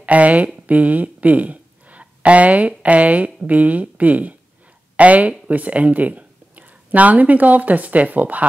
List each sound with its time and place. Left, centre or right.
0.0 s speech: right
0.7 s a sound: right
2.8 s speech: right